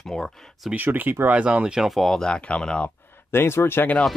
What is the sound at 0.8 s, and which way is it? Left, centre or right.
Speech, right.